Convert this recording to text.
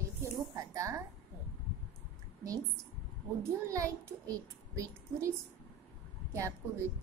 है वो खाता है। Next, would you like to eat wheat porridge? क्या आपको वीट